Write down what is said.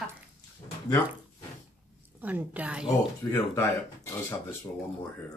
Yeah. On diet. Oh, speaking of diet, let's have this one more here.